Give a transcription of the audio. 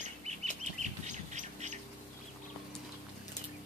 (no speech)